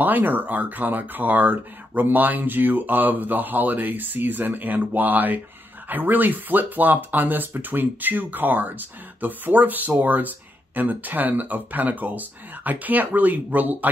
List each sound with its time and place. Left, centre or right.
0.0 s speech: right